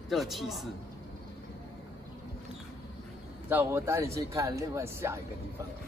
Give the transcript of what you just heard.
这个气势。让我带你去看另外下一个地方。